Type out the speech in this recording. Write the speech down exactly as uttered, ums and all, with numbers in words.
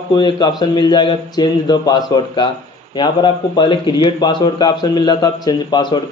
आपको एक ऑप्शन मिल जाएगा change the password का। यहाँ पर आपको पहले क्रिएट पासवर्ड का ऑप्शन मिल रहा था, अब चेंज पासवर्ड।